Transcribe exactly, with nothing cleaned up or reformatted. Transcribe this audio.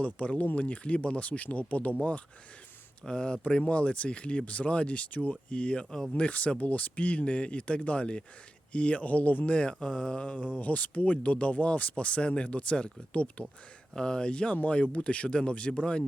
В переломленні хліба насущного по домах, е, приймали цей хліб з радістю, і е, в них все було спільне і так далі. І головне, е, Господь додавав спасених до церкви. Тобто е, я маю бути щоденно в зібранні.